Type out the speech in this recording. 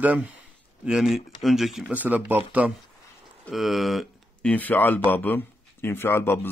Yani önceki mesela babta infial babı.